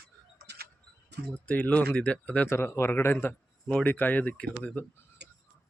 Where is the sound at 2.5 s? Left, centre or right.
Left.